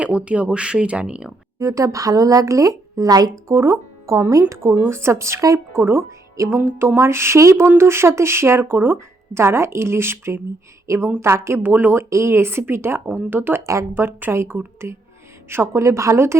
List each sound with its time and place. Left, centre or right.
0.0 s speech: centre
1.5 s speech: right
5.7 s a woman's voice: right